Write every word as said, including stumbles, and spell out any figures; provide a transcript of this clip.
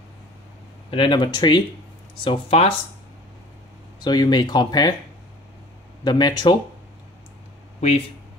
And then number three, so fast. So you may compare the metro with.